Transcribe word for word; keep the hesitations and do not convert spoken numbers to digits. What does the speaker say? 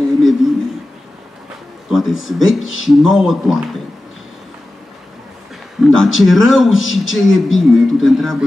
Ne vine. Toate-s vechi și nouă toate. Da, ce rău și ce e bine, tu te întreabă.